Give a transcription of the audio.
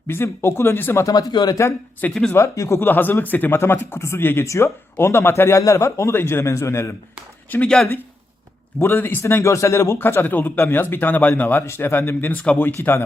Bizim okul öncesi matematik öğreten setimiz var. İlkokula hazırlık seti, matematik kutusu diye geçiyor. Onda materyaller var. Onu da incelemenizi öneririm. Şimdi geldik. Burada dedi istenen görselleri bul. Kaç adet olduklarını yaz. Bir tane balina var. İşte efendim deniz kabuğu iki tane.